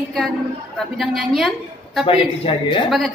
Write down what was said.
Bidang nyanyian tapi sebagai kerjaya. Sebagai.